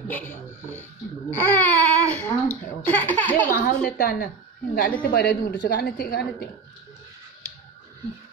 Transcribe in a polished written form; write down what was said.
Dia mahal na tana. Enggak ada tu pada dulu, sekarang nanti, enggak nanti.